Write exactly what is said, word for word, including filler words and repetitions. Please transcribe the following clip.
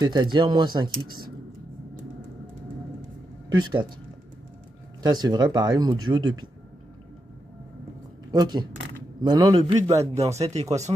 C'est-à-dire moins cinq x plus quatre. Ça, c'est vrai, pareil, modulo deux pi. Ok. Maintenant, le but, bah, dans cette équation,